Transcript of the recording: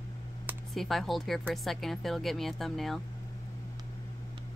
See if I hold here for a second if it'll get me a thumbnail.